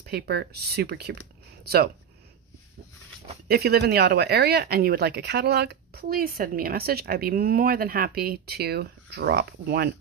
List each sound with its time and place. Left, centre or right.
0.0 s speech: right
3.4 s speech: right